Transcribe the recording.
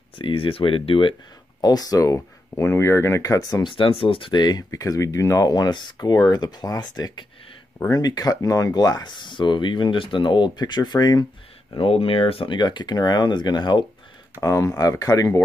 It's the easiest way to do it. Also, when we are going to cut some stencils today, because we do not want to score the plastic, we're going to be cutting on glass. So even just an old picture frame, an old mirror, something you got kicking around is going to help. I have a cutting board.